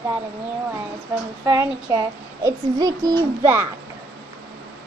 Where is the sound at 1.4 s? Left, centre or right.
Centre.